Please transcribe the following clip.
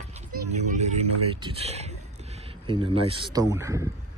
Newly renovated in a nice stone.